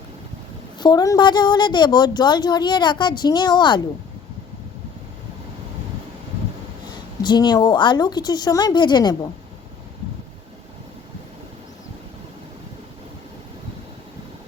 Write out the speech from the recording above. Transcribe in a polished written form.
ফোড়ন ভাজা হলে দেব জল ঝরিয়ে রাখা ঝিঙে ও আলু। ঝিঙে ও আলু কিছু সময় ভেজে নেব।